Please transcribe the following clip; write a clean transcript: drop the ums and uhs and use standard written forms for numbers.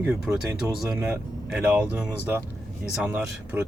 Gibi protein tozlarını ele aldığımızda insanlar protein